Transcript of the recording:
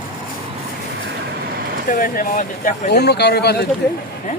অন্য কারোর বাজে। হ্যাঁ।